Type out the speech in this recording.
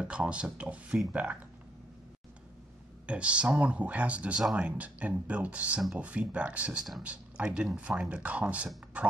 The concept of feedback. As someone who has designed and built simple feedback systems, I didn't find the concept